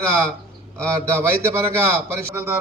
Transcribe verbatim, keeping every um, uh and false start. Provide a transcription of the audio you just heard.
ఆ, డ- వైద్యపరంగా పరీక్షల ద్వారా.